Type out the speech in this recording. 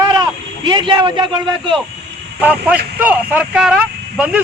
ಈಗಲೇ ವಜಾಗೊಳ್ಬೇಕು. ಫಸ್ಟು ಸರ್ಕಾರ ಬಂದು.